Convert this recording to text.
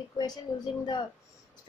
Equation using the